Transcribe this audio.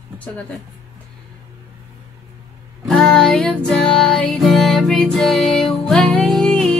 So, ganito. I have died every day waiting.